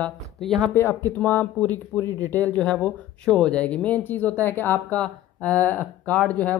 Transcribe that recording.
तो यहाँ पे आपकी तमाम पूरी की पूरी डिटेल जो है वो शो हो जाएगी। मेन चीज़ होता है कि आपका कार्ड जो है।